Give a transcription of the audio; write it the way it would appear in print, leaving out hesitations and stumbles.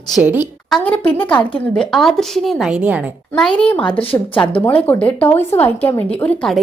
ശരി. അങ്ങനെ പിന്നെ കാണിക്കുന്നത് ആദർശിനെ നയനയാണ്. നയനയും ആദർശും ചന്തുമോളെ കൊണ്ട് ടോയ്സ് വാങ്ങിക്കാൻ വേണ്ടി ഒരു കടയിൽ